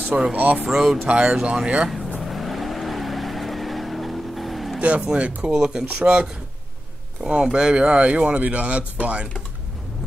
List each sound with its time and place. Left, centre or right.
0.0 s speech: right
0.7 s speech: centre
1.0 s speech: right
2.2 s vehicle: centre
4.7 s speech: right
5.5 s speech: centre
7.4 s speech: centre